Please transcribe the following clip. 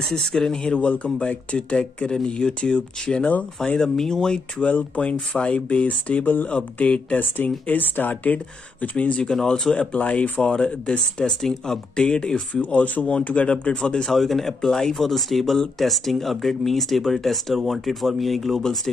This is Karan here, welcome back to Tech Karan YouTube channel. Finally, the MIUI 12.5 base stable update testing is started, which means you can also apply for this testing update. If you also want to get update for this, how you can apply for the stable testing update, Mi stable tester wanted for MIUI global stable.